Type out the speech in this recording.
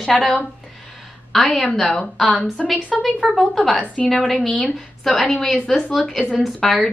Eyeshadow. I am though. So make something for both of us, you know what I mean? So anyways, this look is inspired